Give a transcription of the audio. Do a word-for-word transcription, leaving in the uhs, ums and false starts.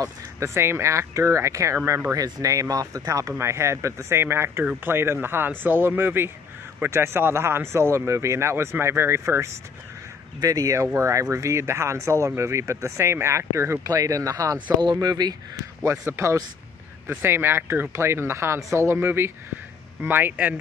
The same actor, I can't remember his name off the top of my head, but the same actor who played in the Han Solo movie, which I saw the Han Solo movie, and that was my very first video where I reviewed the Han Solo movie, but the same actor who played in the Han Solo movie was supposed, the same actor who played in the Han Solo movie might end